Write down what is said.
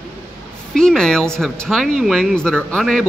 Females have tiny wings that are unable